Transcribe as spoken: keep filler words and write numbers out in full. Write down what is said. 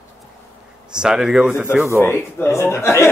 Decided to go with the field goal. Fake, though?